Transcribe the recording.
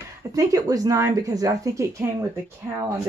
I think it was 9 because I think it came with the calendar.